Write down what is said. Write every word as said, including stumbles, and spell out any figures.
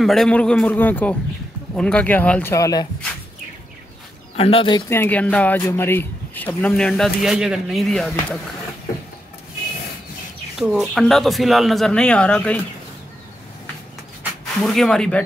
बड़े मुर्गे मुर्गों को उनका क्या हाल चाल है। अंडा देखते हैं कि अंडा आज हमारी शबनम ने अंडा दिया या अगर नहीं दिया अभी तक। तो अंडा तो फ़िलहाल नज़र नहीं आ रहा कहीं। मुर्गी हमारी बैठ।